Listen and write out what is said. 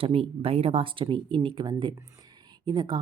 பைரவாஷ்டமி இன்றைக்கி வந்து இந்த.